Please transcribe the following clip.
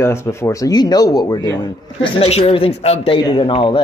Us before, so you know what we're doing. Just to make sure everything's updated and all that.